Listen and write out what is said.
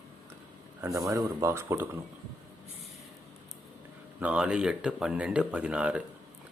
அந்த மாதிரி ஒரு பாக்ஸ் போட்டுக்கணும். 4, 8, 12, 16.